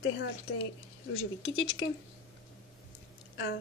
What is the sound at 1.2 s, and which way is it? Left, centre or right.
Speech, left.